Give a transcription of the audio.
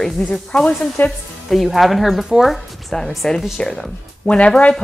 These are probably some tips that you haven't heard before, so I'm excited to share them. Whenever I